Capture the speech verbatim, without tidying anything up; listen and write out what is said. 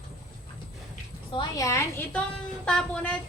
So, ayan. Itong tabo na